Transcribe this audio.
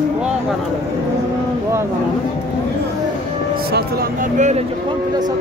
Boğa kanalı. Boğa kanalı. Satılanlar böylece komple.